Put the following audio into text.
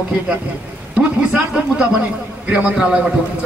ठोकिएका थिए। दुध किसानको मुद्दा पनि गृह मन्त्रालयमा ठोकिन्छ।